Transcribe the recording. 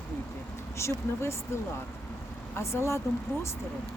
Щоб навести лад, а за ладом простором.